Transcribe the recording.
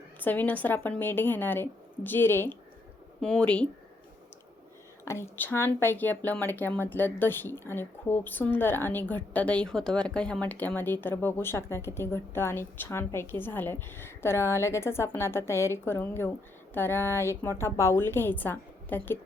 चवीनुसार आपण मीठ घेणार आहे, जिरे, मोहरी आणि छानपैकी आपलं मडक्यामधलं दही. आणि खूप सुंदर आणि घट्ट दही होतं बरं का ह्या मटक्यामध्ये. तर बघू शकता किती घट्ट आणि छानपैकी झालं. तर लगेचच आपण आता तयारी करून घेऊ. तर एक मोठा बाऊल घ्यायचा, त्यात.